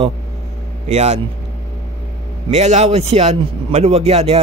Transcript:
Ayan. May allowance yan, maluwag yan. Ayan.